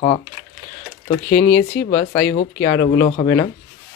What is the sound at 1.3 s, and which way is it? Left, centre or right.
Speech, left.